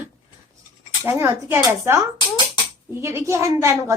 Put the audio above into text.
나는 어떻게 알았어? 이게 이렇게 한다는 거.